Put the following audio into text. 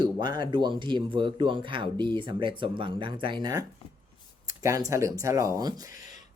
ถือว่าดวงทีมเวิร์กดวงข่าวดีสำเร็จสมหวังดังใจนะ การเฉลิมฉลอง